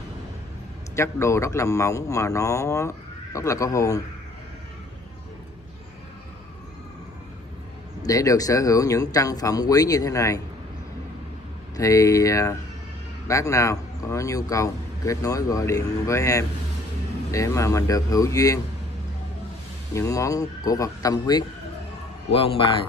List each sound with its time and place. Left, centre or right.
0.9 s speech: centre
8.0 s speech: centre
11.7 s speech: centre
19.9 s a man's voice: centre